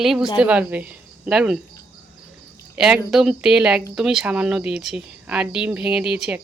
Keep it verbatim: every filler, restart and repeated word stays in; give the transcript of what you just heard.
বুঝতে পারবে। দারুণ, একদম তেল একদমই সামান্য দিয়েছি, আর ডিম ভেঙে দিয়েছি।